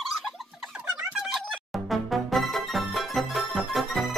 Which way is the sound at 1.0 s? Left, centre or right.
Centre.